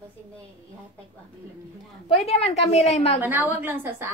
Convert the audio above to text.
Basin na ihatag ko. Pwede man kami lang mag Panawag lang sa.